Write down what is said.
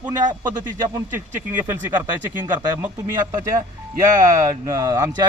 आपण या पद्धतीची आपण चेकिंग FLC करताय, चेकिंग करताय, मग तुम्ही आत्ताच्या या आमच्या.